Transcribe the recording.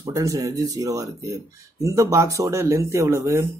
Potential energy ஜீரோவாக இருக்குது. இந்த பாக்ஸோட லென்த் எவ்வளவு?